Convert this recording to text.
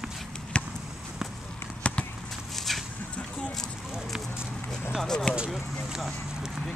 No, no, no, we good. No.